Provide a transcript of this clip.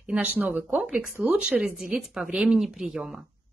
И наш новый комплекс лучше разделить по времени приема.